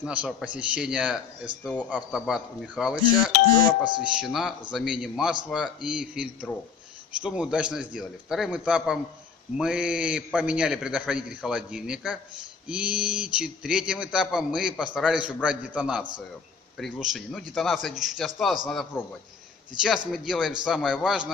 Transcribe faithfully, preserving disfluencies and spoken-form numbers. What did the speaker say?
Нашего посещения СТО «Автобат» у Михалыча была посвящена замене масла и фильтров, что мы удачно сделали. Вторым этапом мы поменяли предохранитель холодильника. И третьим этапом мы постарались убрать детонацию при глушении. Ну, детонация чуть-чуть осталась, надо пробовать. Сейчас мы делаем самое важное.